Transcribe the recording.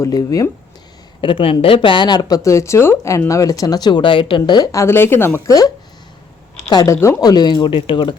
ഉലുവയും എടുക്കുന്നുണ്ട്. പാൻ അടുപ്പത്ത് വെച്ചു. എണ്ണ വെളിച്ചെണ്ണ ചൂടായിട്ടുണ്ട്. അതിലേക്ക് നമുക്ക് കടുകും ഉലുവയും കൂടി ഇട്ട് കൊടുക്കാം.